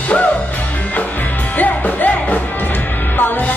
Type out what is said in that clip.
เย้เย้ ต่อเลย